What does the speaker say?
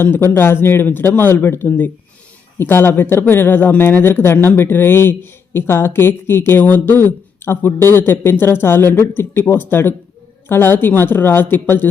అందుకొని రాజుని ఏడిపించడం మొదలు పెడుతుంది. ఇక అలా బెత్తరపోయిన రాజు ఆ మేనేజర్కి దండం పెట్టి, రే ఇక ఆ కేక్ ఏమొద్దు, ఆ ఫుడ్ ఏదో తెప్పించరా చాలు అంటూ తిట్టిపోస్తాడు. కళావతి మాత్రం రాజు తిప్పలు చూసి.